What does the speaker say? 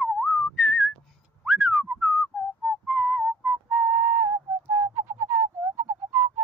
(no speech)